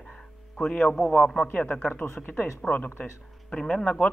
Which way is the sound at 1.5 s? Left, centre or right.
Left.